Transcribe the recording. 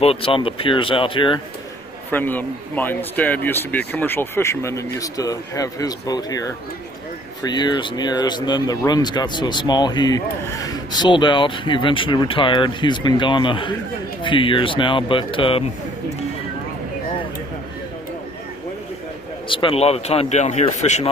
Boats on the piers out here. A friend of mine's dad used to be a commercial fisherman and used to have his boat here for years and years, and then the runs got so small he sold out. He eventually retired. He's been gone a few years now, but spent a lot of time down here fishing.